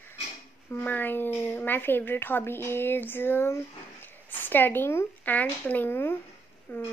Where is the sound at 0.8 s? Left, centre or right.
Left.